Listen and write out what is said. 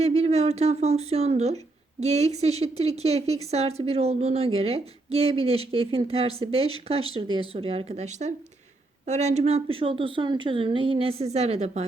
Bir ve örten fonksiyondur. Gx eşittir 2fx artı 1 olduğuna göre g bileşke f'in tersi 5 kaçtır diye soruyor arkadaşlar. Öğrencimin atmış olduğu sorunun çözümünü yine sizlerle de paylaşıyorum.